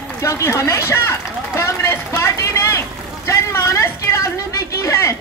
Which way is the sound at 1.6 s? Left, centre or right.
Left.